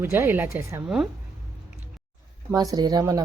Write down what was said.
పూజ ఇలా చేసాము. మా శ్రీరామ.